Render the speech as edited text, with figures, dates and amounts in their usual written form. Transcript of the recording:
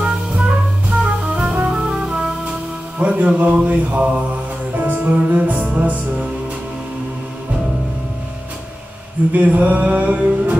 When your lonely heart has learned its lesson, you'll be heard.